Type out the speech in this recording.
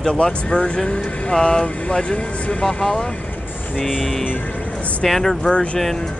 Deluxe version of Legends of Valhalla. The standard version.